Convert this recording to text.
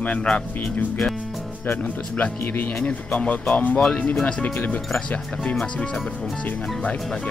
Lumayan rapi juga. Dan untuk sebelah kirinya ini untuk tombol-tombol ini dengan sedikit lebih keras ya, tapi masih bisa berfungsi dengan baik bagi.